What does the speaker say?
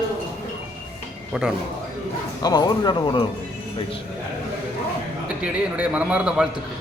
Photo. ஆமாம், ஒரு ஷாட்டை போடணும். ரைட். வெற்றியடைய என்னுடைய மனமார்ந்த வாழ்த்துக்கள்.